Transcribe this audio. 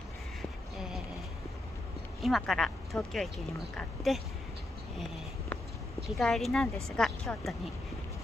今から東京駅に向かって、日帰りなんですが、京都に。